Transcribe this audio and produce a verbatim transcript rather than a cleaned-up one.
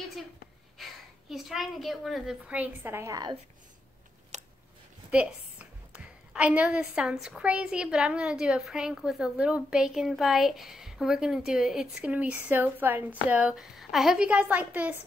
YouTube. He's trying to get one of the pranks that I have. This. I know this sounds crazy, but I'm gonna do a prank with a little bacon bite, and we're gonna do it. It's gonna be so fun. So I hope you guys like this.